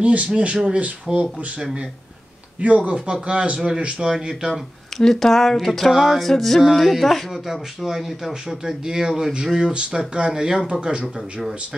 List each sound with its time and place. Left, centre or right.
0.0 s speech: right
5.0 s speech: centre
5.9 s speech: centre
6.2 s speech: centre
7.8 s speech: centre
8.3 s speech: centre